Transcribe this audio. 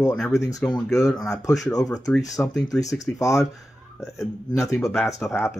And everything's going good, and I push it over 3 something, 365, nothing but bad stuff happens.